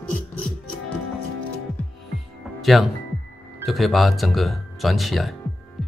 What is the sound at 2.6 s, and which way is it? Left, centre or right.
Music, centre.